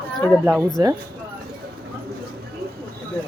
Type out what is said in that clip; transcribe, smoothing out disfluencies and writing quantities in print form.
இது ப்ளவுஸு.